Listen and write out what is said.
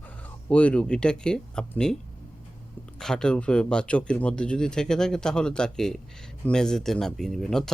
ওই রুগীটাকে আপনি খাটের উপরে বা চৌকির মধ্যে যদি থেকে থাকে তাহলে তাকে মেঝেতে নামিয়ে নেবেন। অর্থাৎ।